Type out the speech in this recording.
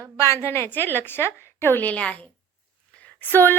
बांधण्याचे लक्ष ठेवलेले आहे. सोलर.